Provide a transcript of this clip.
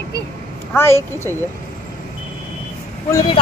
हाँ, एक ही चाहिए। फुल भी।